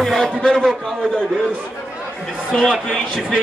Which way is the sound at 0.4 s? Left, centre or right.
Centre.